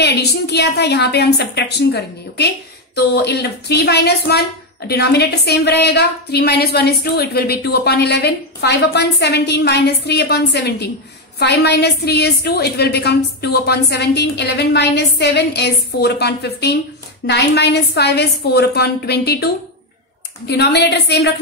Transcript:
Addition किया था, यहाँ पे हम सब्ट्रैक्शन करेंगे। ओके, तो 3 minus 1 denominator same रहेगा, 3 minus 1 is 2, it will be 2 upon 11. 5 upon 17 minus 3 upon 17, 5 minus 3 is 2, it will become 2 upon 17. 11 minus 7 is 4 upon 15. 9 minus 5 is 4 upon 22. Denominator same रखना।